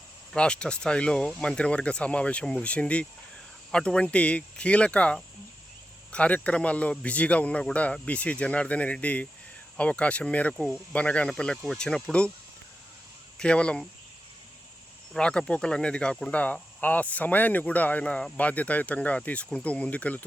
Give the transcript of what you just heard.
రాష్ట్ర స్థాయిలో మంత్రివర్గ సమావేశం ముగిసింది. అటువంటి కీలక కార్యక్రమాల్లో బిజీగా ఉన్నా కూడా బీసీ జనార్దన్ రెడ్డి అవకాశం మేరకు బనగానపల్లెకు వచ్చినప్పుడు కేవలం రాకపోకలు అనేది కాకుండా ఆ సమయాన్ని కూడా ఆయన బాధ్యతాయుతంగా తీసుకుంటూ ముందుకెళ్తూ.